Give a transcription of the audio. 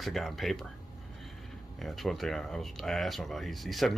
Hexagon paper. Yeah, that's one thing I asked him about. He sent